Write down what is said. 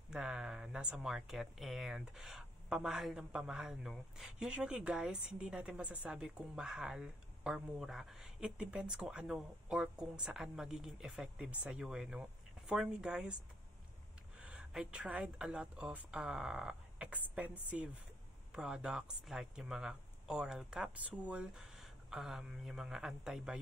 Na nasa market and pamahal ng pamahal, no? Usually, guys, hindi natin masasabi kung mahal or mura. It depends kung ano or kung saan magiging effective sa'yo, eh, no? For me, guys, I tried a lot of expensive products like yung mga oral capsule, yung mga antibiotics.